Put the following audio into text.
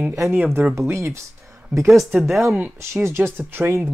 any of their beliefs, because to them, she's just a trained